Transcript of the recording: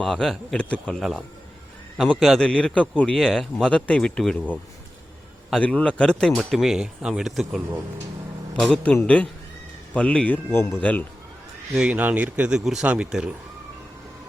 எடுத்துக்கொள்ளலாம். நமக்கு அதில் இருக்கக்கூடிய மதத்தை விட்டுவிடுவோம், அதில் உள்ள கருத்தை மட்டுமே நாம் எடுத்துக்கொள்வோம். பகுத்துண்டு பல்லுயிர் ஓம்புதல். இது நான் இருக்கிறது குருசாமி தெரு.